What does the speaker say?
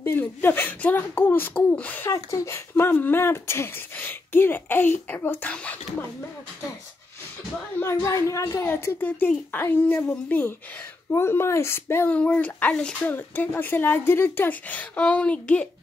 Been a dumb. Said I go to school, I take my math test. Get an A every time I do my math test. But in my writing, I got a took a thing I ain't never been. Wrote my spelling words, I just spell a test. I said I did a test. I only get.